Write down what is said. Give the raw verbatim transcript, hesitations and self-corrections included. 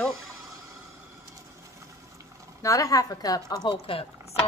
Not a half a cup, a whole cup. Sorry.